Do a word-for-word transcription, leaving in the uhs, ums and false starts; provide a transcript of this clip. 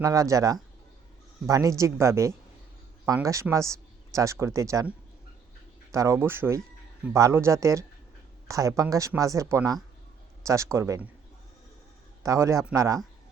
আপনারা যারা বাণিজ্যিকভাবে পাঙ্গাস মাছ চাষ করতে চান, তারা অবশ্যই ভালো জাতের থাই পাঙ্গাস মাছের পোনা চাষ করবেন। তাহলে আপনারা।